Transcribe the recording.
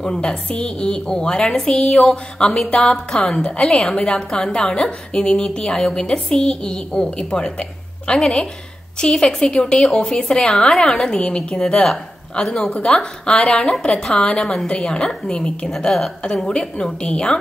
ഉണ്ട്. CEO ആരാണ്? CEO Amitabh Kant അല്ലെ? അമിതാഭ് കാന്ത് ആണ് നീതി ആയോഗിന്റെ CEO ഇപ്പോഴത്തെ. അങ്ങനെ ചീഫ് എക്സിക്യൂട്ടീവ് ഓഫീസറെ ആരാണ് നിയമിക്കുന്നത്? അത് നോക്കുക. ആരാണ്? പ്രധാനമന്ത്രിയാണ് നിയമിക്കുന്നത്. അതും കൂടി നോട്ട് ചെയ്യാം.